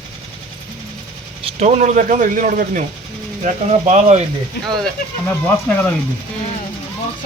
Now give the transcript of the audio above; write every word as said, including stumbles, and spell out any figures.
Stove ನೋಡ್ಬೇಕಂದ್ರೆ ಇಲ್ಲಿ ನೋಡ್ಬೇಕು ನೀವು, ಯಾಕಂದ್ರೆ ಭಾಳ ಅದಾವ ಇಲ್ಲಿ. ಹೌದು. ಆಮೇಲೆ ಬಾಕ್ಸ್ನಾಗ ಅದಾವ ಇಲ್ಲಿ.